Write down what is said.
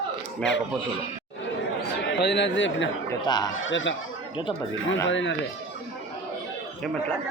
మేకపోతులు. 10.5 చెప్పిన. జత? జత. జత 10.5. 10.5. ఏమట్లా?